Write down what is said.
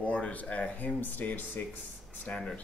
Awarded a HIM Stage 6 standard.